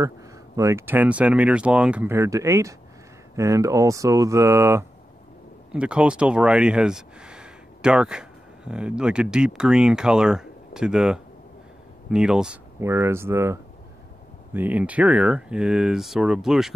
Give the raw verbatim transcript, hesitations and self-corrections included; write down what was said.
Like ten centimeters long compared to eight, and also the the coastal variety has dark, uh, like a deep green color to the needles, whereas the the interior is sort of bluish.